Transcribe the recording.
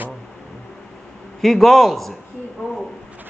He goes. He goes.